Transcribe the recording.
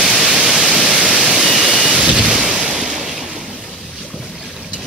(no speech)